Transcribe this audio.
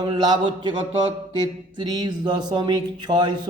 লাভ হচ্ছে কত? 33.6।